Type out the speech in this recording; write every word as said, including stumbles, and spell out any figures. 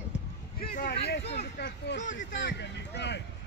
Mihai, este jucător pe stânga, Mihai!